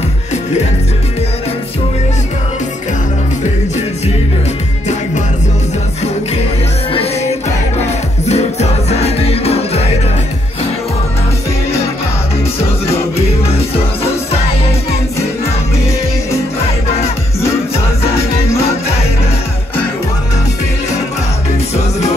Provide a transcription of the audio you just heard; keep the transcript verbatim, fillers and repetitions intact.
Jak ty mnie raczujesz na Oscara w tej dziedzinie, tak bardzo zasługujesz, baby. Zrób to, zanim odejdę. I wanna feel your body. Co zrobimy, to zostaje między nami, baby. Zrób to, zanim odejdę. I wanna feel your body. Co zrobimy?